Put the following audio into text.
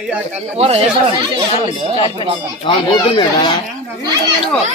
బొగ్గుల మీద.